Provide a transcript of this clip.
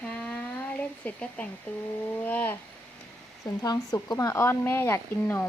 คะเล่นเสร็จก็แต่งตัว ส่วนทองสุกก็มาอ้อนแม่อยากกินนม